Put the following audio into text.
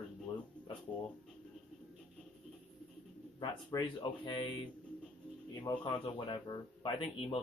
Blue. That's cool. Rat Spray's okay. Emoticons or whatever. But I think emo.